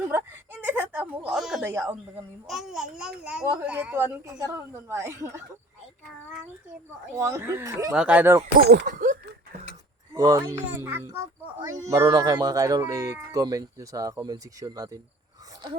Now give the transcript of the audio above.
Hindi na tamo kaon kadayaon na kanimo. Wa kay 1K karon dun may. Wang. Mga ka-idol, kung marunong kayo mga ka-idol, i-comment nyo sa comment section natin.